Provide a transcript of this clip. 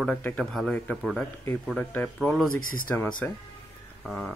Product একটা ভালো একটা প্রোডাক্ট। এই প্রোডাক্টটায় Pro Logic system আছে।